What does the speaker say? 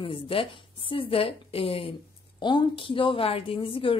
Siz de 10 kilo verdiğinizi görürsünüz.